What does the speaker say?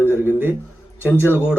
జరిగింది. చంచల్గూడ.